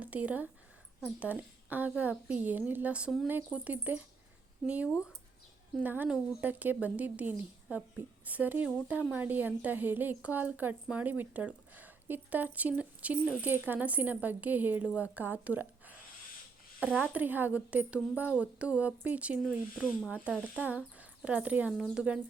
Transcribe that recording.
ಮಾಡ್ತೀರಾ ಅಂತಾನೆ. ಆಗ ಅಪ್ಪಿ, ಏನಿಲ್ಲ, ಸುಮ್ಮನೆ ಕೂತಿದ್ದೆ, ನೀವು? ನಾನು ಊಟಕ್ಕೆ ಬಂದಿದ್ದೀನಿ. ಅಪ್ಪಿ, ಸರಿ ಊಟ ಮಾಡಿ ಅಂತ ಹೇಳಿ ಕಾಲ್ ಕಟ್ ಮಾಡಿಬಿಟ್ಟಳು. ಇತ್ತ ಚಿನ್ನುಗೆ ಕನಸಿನ ಬಗ್ಗೆ ಹೇಳುವ ಕಾತುರ. ರಾತ್ರಿ ಆಗುತ್ತೆ. ತುಂಬ ಹೊತ್ತು ಅಪ್ಪಿ ಚಿನ್ನು ಇಬ್ಬರು ಮಾತಾಡ್ತಾ ರಾತ್ರಿ 11 ಗಂಟೆ.